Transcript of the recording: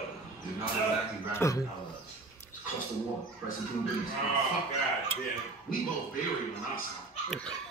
You're not exactly rapping about us. It's cost of war, price of doing business. Oh, God damn. We both buried on our side.